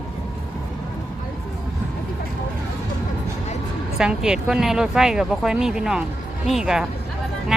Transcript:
สังเกตคนในรถไฟก็บ่ค่อยมีพี่น้องนี่ก็